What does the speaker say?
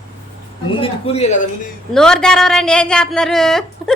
ముందు ఇది కూలిగే కదా ముందు. నోరు తెరవరండి, ఏం చేస్తున్నారు?